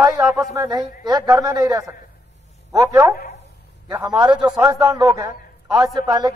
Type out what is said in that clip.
भाई आपस में नहीं, एक घर में नहीं रह सकते। वो क्यों? कि हमारे जो साइंसदान लोग हैं, आज से पहले।